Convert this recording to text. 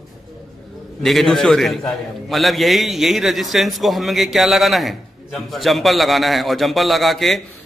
देखिए दूसरी ओर, मतलब यही रेजिस्टेंस को हमें क्या लगाना है, जंपर लगाना है। और जंपर लगा के।